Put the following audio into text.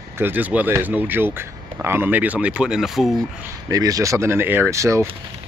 Because this weather is no joke. I don't know, maybe it's something they putting in the food. Maybe it's just something in the air itself.